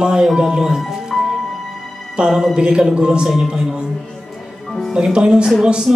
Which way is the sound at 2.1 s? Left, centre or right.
Centre.